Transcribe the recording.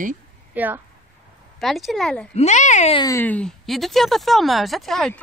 Ja. Belletje lellen. Nee! Je doet die altijd filmen. Zet je uit.